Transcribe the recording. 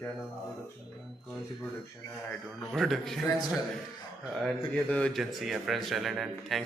क्या नाम प्रोडक्शन का, कौन सी प्रोडक्शन है? I don't know production. Friends Talent. ये तो एजेंसी है, friends talent, and thanks.